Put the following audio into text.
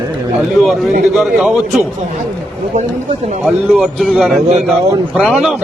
అల్లు అరవింద్ గారు కావచ్చు, అల్లు అర్జున్ గారు అంటే నాకు ప్రాణం.